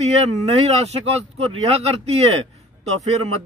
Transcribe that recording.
है, नहीं राज शेखावत को रिहा करती है, तो फिर।